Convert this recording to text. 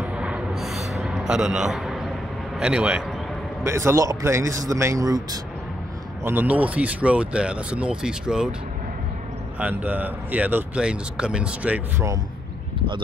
I don't know. Anyway, but it's a lot of plane. This is the main route on the Northeast Road there. That's the Northeast Road. And yeah, those planes just come in straight from, I don't